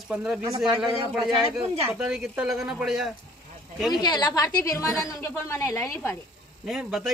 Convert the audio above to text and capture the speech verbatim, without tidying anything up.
पंद्रह बीस हजार लगाना पड़ जाएगा, पता नहीं कितना लगाना पड़ जाए। उनके लाभार्थी बिरमानंद उनके पर मैंने नहीं पड़ी। नहीं बताइए।